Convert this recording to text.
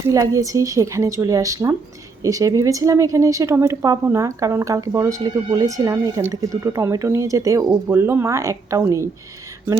লাগিয়েছি সেখানে চলে আসলাম। এসে ভেবেছিলাম এখানে এসে টমেটো পাবো না, কারণ কালকে বড় ছেলেকে বলেছিলাম এখান থেকে দুটো টমেটো নিয়ে যেতে, ও বলল মা একটাও নেই। মানে।